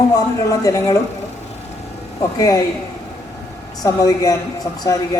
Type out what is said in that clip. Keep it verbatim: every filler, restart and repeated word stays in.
വാർഡിലുള്ള ജനങ്ങളും ഒക്കെയായി സംവദിക്കാനും സംസാരിക്കാനും.